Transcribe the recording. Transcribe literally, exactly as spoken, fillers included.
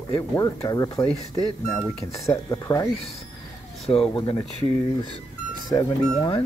It worked. I replaced it. Now we can set the price. So we're gonna choose seventy-one.